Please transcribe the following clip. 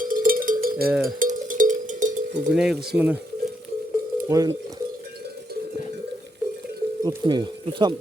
Bu güney kısmını koyun tutmuyor.